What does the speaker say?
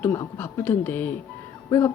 많고 바쁠 텐데 왜